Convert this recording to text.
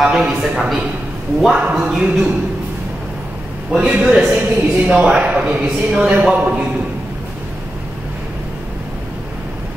Public listed company. What would you do? Will you do the same thing? You say no, right? Okay, if you say no, then what would you do?